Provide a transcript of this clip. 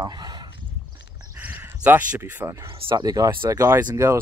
So that should be fun. Saturday, guys. So guys and girls.